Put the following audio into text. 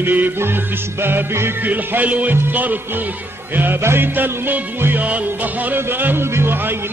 بوس شبابيك الحلو الطرطوس، يا بيت المضوي على البحر بقلبي وعيني.